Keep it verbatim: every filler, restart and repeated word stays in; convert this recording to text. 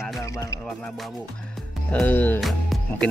Ada warna abu-abu. Eh, mungkin.